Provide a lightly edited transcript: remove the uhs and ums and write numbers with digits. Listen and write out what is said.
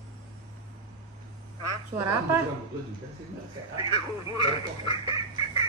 Hah? Suara apa? Rambut lo juga sih, Mbak. Siksa kubur.